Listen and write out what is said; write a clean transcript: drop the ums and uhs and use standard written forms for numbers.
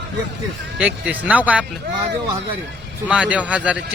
31. 31. नाव काय आपलं? महादेव हजारे. महादेव हजारे.